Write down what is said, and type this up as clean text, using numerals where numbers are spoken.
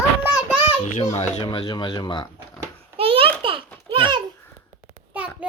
Zuma, zuma, zuma, zuma.